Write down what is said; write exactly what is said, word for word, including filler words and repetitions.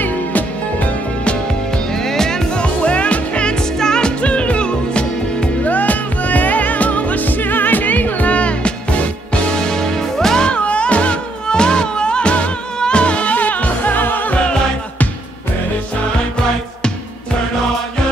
And the world can't stand to lose love's ever shining light. Whoa, whoa, whoa, whoa. Let it shine bright. Turn on your